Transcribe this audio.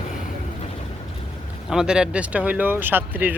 আমাদের অ্যাড্রেসটা হইলো 37।